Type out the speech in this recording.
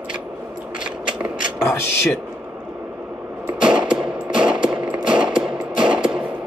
Ah, shit.